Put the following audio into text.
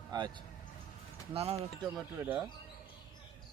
আচ্ছা। নানা রকম। টমেটো এটা।